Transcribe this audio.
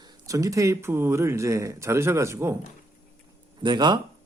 전기 테이프를 이제 자르셔가지고 내가